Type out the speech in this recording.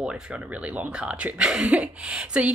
If you're on a really long car trip. So you